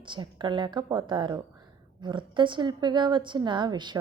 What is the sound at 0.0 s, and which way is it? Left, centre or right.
A woman's voice, centre.